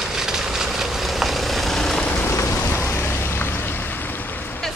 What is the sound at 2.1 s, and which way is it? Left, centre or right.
Rain, left.